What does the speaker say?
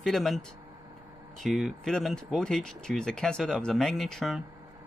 Filament voltage to the cathode of the magnetron.